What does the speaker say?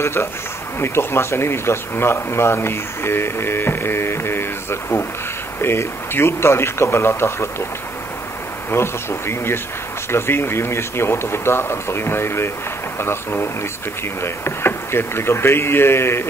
מתוך מה שאני נפגש, מה אני זקוק. תיעוד תהליך קבלת ההחלטות. מאוד חשוב, ואם יש שלבים ואם יש ניירות עבודה, הדברים האלה אנחנו נזקקים להם. כן, לגבי.